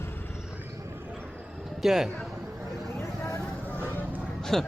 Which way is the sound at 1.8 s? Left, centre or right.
Centre.